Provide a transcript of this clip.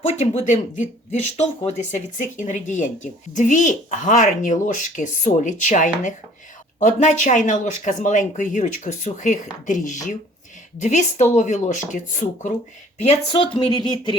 Потім будемо відштовхуватися від цих інгредієнтів. 2 гарні ложки солі чайних, 1 чайна ложка з маленькою гірочкою сухих дріжджів, 2 столові ложки цукру, 500 мл.